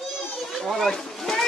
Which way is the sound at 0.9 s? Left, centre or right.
Centre.